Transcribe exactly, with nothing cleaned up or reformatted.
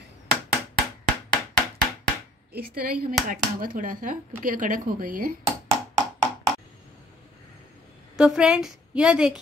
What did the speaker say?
इस तरह ही हमें काटना होगा थोड़ा सा, क्योंकि कड़क हो गई है। तो फ्रेंड्स यह देखिए।